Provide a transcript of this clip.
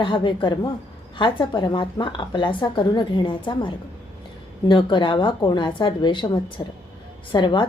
राहावे कर्म हाच परमात्मा आपलासा करून घेण्याचा मार्ग. न करावा कोणाचा द्वेष मत्सर. सर्वात.